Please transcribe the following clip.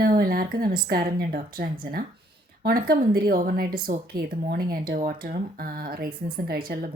Hello, എല്ലാവർക്കും നമസ്കാരം. ഞാൻ ഡോക്ടർ അഞ്ജന. ഉണക്കമുന്തിരി ഓവർനൈറ്റ് സോക്ക് ചെയ്ത് മോർണിംഗ് അതിന്റെ വാട്ടറും റൈസിൻസും കഴിച്ചാലുള്ള.